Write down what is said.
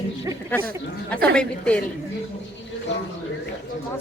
Asa may bitin?